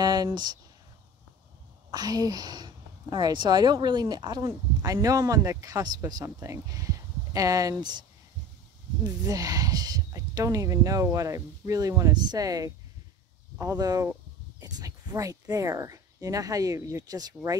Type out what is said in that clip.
And all right, so I don't really, I know I'm on the cusp of something, and I don't even know what I really want to say, although it's like right there. You know how you're just right